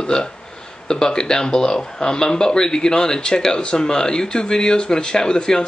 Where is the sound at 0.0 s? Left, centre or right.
Centre.